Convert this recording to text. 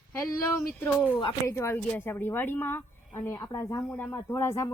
Hello મિત્રો, આપણે જો આવી ગયા છે આપણી વાડીમાં અને આપણા જામુડામાં ધોળા જામુડા.